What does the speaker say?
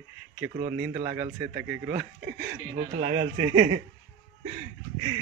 केकरो नींद लागल छै तऽ केकरो भूख लागल छै।